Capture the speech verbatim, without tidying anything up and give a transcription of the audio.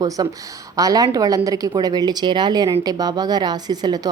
కోసం. అలాంటి వాళ్ళందరికీ కూడా వెళ్ళి చేరాలి అని అంటే బాబాగారి ఆశీస్సులతో.